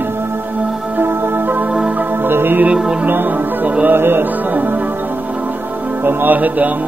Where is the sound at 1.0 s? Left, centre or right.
Right.